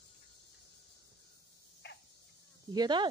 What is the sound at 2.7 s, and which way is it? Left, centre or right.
Speech, centre.